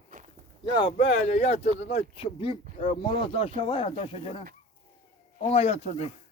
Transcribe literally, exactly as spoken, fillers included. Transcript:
Ya böyle yatırdılar. Şu büyük e, moloz taşlar var ya taş ocağına. Ona yatırdık.